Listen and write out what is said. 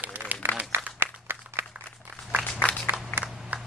Very nice.